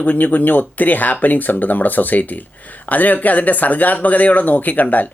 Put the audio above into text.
കുഞ്ഞു കുഞ്ഞു ഒത്തിരി ഹാപ്പനിങ്സ് ഉണ്ട് നമ്മുടെ സൊസൈറ്റിയിൽ. അതിനെയൊക്കെ അതിന്റെ സർഗാത്മകതയോടെ നോക്കിക്കണ്ടാൽ.